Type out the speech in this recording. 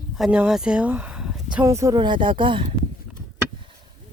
안녕하세요. 청소를 하다가.